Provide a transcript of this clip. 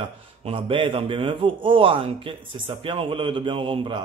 Una Beta, un BMW, o anche, se sappiamo quello che dobbiamo comprare.